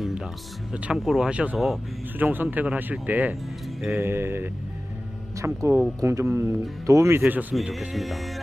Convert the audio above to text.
입니다. 참고로 하셔서 수종 선택을 하실 때 참고 좀 도움이 되셨으면 좋겠습니다.